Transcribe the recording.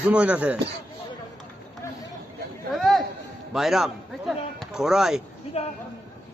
Uzun oynadı. Bayram. Koray.